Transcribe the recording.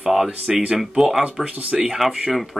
Far this season, but as Bristol City have shown